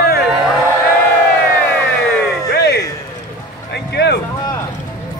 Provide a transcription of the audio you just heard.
Hey, great. Thank you.